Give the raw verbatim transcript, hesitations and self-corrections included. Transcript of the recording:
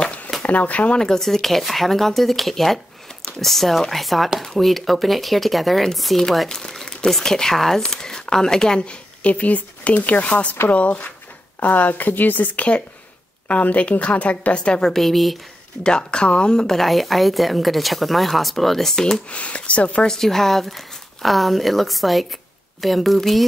And I kind of want to go through the kit. I haven't gone through the kit yet, so I thought we'd open it here together and see what this kit has. Um, again, if you think your hospital uh, could use this kit, um, they can contact best ever baby dot com, but I, I am going to check with my hospital to see. So first you have, um, it looks like Bamboobies.